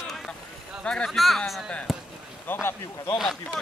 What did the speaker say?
Zagraj piłkę na ten. Dobra piłka, dobra piłka.